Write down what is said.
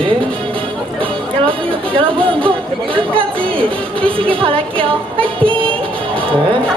여러분 꼭 끝까지 뛰시길 바랄게요. 화이팅! 네.